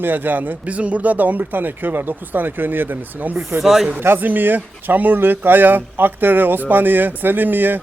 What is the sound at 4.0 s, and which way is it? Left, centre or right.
Speech, right.